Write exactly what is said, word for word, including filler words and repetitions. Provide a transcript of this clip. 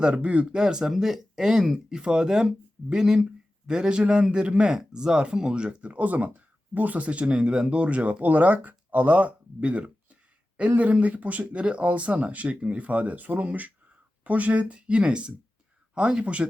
Büyük dersem de en ifadem benim derecelendirme zarfım olacaktır. O zaman Bursa seçeneğini ben doğru cevap olarak alabilirim. Ellerimdeki poşetleri alsana şeklinde ifade sorulmuş. Poşet yine isim. Hangi poşet?